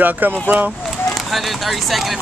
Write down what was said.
Y'all coming from? 132nd.